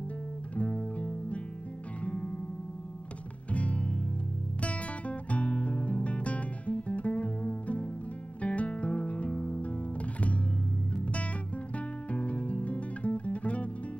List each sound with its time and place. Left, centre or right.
0.6 s music: left
3.5 s music: left
12.1 s music: left